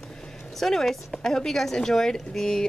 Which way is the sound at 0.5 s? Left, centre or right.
Centre.